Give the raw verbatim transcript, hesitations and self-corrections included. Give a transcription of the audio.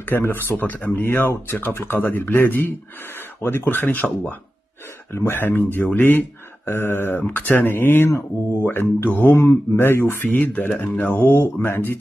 الكاملة في السلطات الأمنية والثقة في القضاء ديال بلادي، وغادي يكون خير ان شاء الله. المحامين ديالي آه، مقتنعين وعندهم ما يفيد على انه ما عندي.